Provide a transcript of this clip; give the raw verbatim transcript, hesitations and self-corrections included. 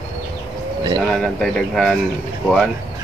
Sana lang tayo daghan kuan.